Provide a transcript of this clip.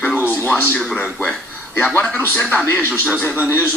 Pelo Moacir Branco, é. E agora pelos sertanejos também. Sertanejo.